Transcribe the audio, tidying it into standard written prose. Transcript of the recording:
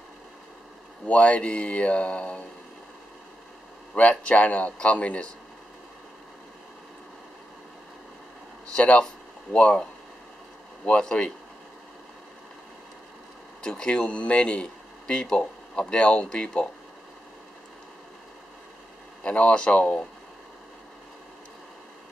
Why the Red China Communists set up World War III to kill many people of their own people, and also.